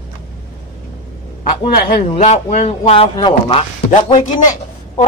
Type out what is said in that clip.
Aku nek sing juta kowe kuwi sapa, Mak? Lah kowe iki nek.